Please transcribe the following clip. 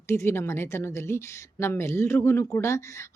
ಹುಟ್ಟಿದ್ವಿ ನಮ್ಮ ಮನೆತನದಲ್ಲಿ, ನಮ್ಮೆಲ್ರಿಗೂ ಕೂಡ.